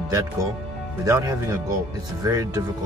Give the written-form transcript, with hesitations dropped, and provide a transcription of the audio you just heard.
That goal. Without having a goal, it's very difficult.